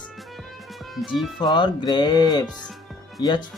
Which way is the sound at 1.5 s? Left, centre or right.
Centre.